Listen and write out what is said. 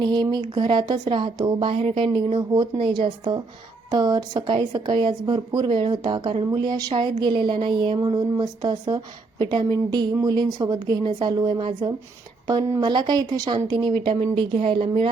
नेहमी घरातच राहतो, बाहेर काही निघणं होत नाही जास्त. तर सकाळी सकाळी आज भरपूर वेळ होता, कारण मुली आज शाळेत गेलेल्या नाही आहे, म्हणून मस्त असं व्हिटॅमिन डी मुलींसोबत घेणं चालू आहे माझं. पण मला काही इथं शांतीने व्हिटॅमिन डी घ्यायला मिळालं.